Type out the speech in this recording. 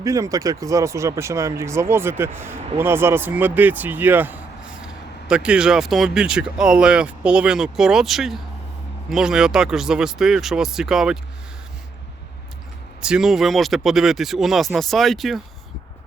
Так як зараз вже починаємо їх завозити. У нас зараз в Медиці є такий же автомобільчик, але в половину коротший. Можна його також завести, якщо вас цікавить. Ціну ви можете подивитись у нас на сайті.